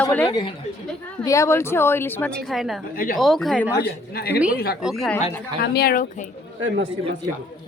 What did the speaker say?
বলে দিয়া বলছে ও ইলিশ মাছ খায় না, ও খায় না, তুমি ও খায়, আমি আর ও খাই।